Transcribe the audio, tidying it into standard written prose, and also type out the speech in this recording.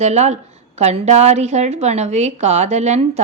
கண்டாரிகழ்வனவே காதலன்.